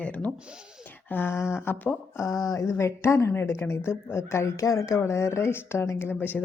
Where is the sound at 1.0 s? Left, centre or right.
Left.